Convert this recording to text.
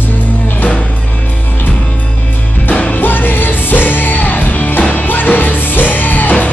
What is sin? What is sin?